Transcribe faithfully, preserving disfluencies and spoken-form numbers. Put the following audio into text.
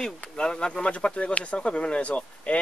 La, la, la maggior parte delle cose che stanno qua più o meno le so.